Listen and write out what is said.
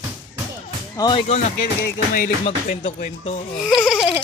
Oh, ikaw na, Kel, ikaw mahilig magkwento-kwento. Oh.